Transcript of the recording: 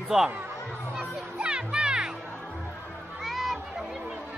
状。这是炸弹。这个是。